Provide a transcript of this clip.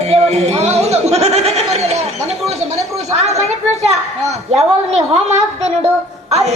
ಹೌದಾ? ಮನೆ ಪ್ರವೇಶ, ಮನೆ ಪ್ರವೇಶ. ಆ ಮನೆ ಪ್ರವೇಶ. ಯಾವಾಗ ನೀ ಹೋಮ ಹಾಕ್ತೆ ನೋಡು.